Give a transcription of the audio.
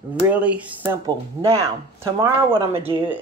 Really simple. Now, tomorrow what I'm going to do